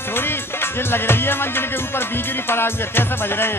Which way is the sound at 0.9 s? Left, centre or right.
Left.